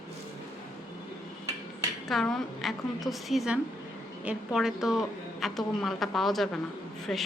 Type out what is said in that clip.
কারণ এখন তো সিজন, এরপরে তো এত মালটা পাওয়া যাবে না ফ্রেশ।